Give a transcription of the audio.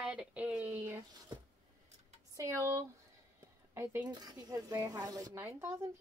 Had a sale, I think, because they had like 9,000